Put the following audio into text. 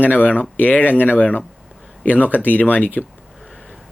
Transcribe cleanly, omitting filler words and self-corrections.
എങ്ങനെ വേണം, 7 എങ്ങനെ വേണം എന്നൊക്കെ തീരുമാനിക്കും.